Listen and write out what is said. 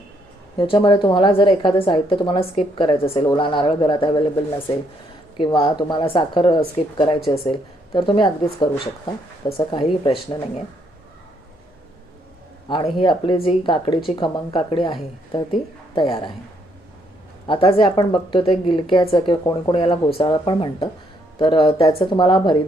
याच्यामध्ये तुम्हाला जर एखादं साहित्य तुम्हाला स्किप करायचं असेल, ओला नारळ घरात अवेलेबल नसेल किंवा तुम्हाला साखर स्किप करायची असेल तर तुम्ही अगदीच करू शकता, तसं काही प्रश्न नाही आहे. आणि ही आपली जी काकडीची खमंग काकडी आहे तर ती तयार आहे. आता जे आपण बघतो ते गिलक्याचं किंवा कोणी कोणी याला घोसाळा पण म्हणतं, तर त्याचं तुम्हाला भरीत.